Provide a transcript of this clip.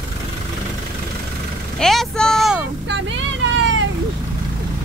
¡Eso! ¡Caminen!